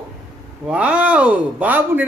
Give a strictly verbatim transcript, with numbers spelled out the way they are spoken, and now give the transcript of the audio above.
Wow, Babu.